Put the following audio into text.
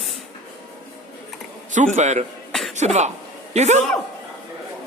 Super! 3, 2, 1.